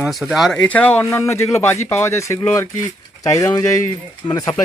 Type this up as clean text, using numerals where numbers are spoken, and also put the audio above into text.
আমার সাথে। আর এছাড়াও অন্যান্য যেগুলো বাজি পাওয়া যায় সেগুলো আর কি চাহিদা অনুযায়ী মানে সাপ্লাই।